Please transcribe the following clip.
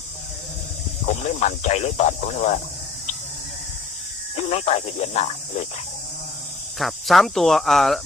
ผมเลยมั่นใจเลยบาดผมเลยว่าอยู่ในป้ายทะเบียนหน้าเลข ครับสามตัว